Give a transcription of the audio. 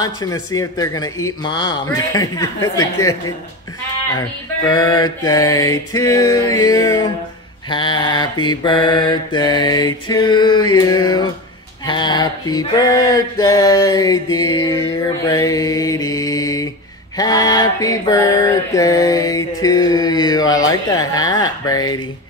Watching to see if they're going to eat Mom. Get the cake. Happy birthday to you. Happy birthday to you. Happy birthday, dear Brady. Happy birthday to you. I like that hat, Brady.